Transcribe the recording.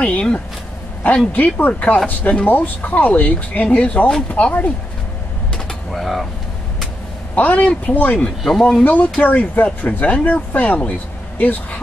And deeper cuts than most colleagues in his own party. Wow. Unemployment among military veterans and their families is